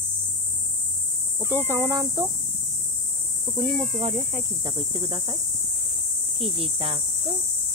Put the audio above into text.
お父さんおらんと、そこ荷物があるよ。はい、キジタくん行ってください。キジタくん。